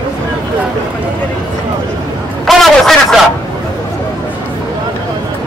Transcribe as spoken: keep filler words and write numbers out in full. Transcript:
Mpona kosilisa.